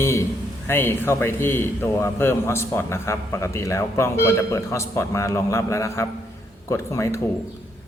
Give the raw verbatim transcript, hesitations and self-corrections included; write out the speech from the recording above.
ให้เข้าไปที่ตัวเพิ่ม Hotspot นะครับ ปกติแล้วกล้องควรจะเปิด Hotspot มารองรับแล้วนะครับ กดเครื่องหมายถูก